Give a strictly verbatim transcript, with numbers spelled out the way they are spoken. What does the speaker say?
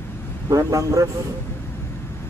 Pohon mangrove.